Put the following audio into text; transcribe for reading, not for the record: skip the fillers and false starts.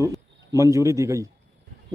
मंजूरी दी गई।